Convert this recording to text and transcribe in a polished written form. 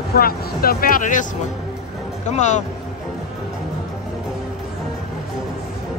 Prop stuff out of this one. Come on.